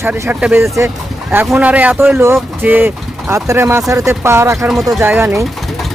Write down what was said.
7:30 বেজেছে। এখন আর এতই লোক যে আত্মারে মাছ আড়তে পা রাখার মতো জায়গা নেই।